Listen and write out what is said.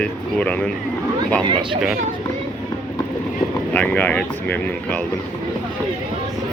Buranın bambaşka. Ben gayet memnun kaldım.